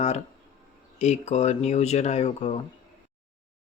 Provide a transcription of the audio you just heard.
1. नियोजन आयोग.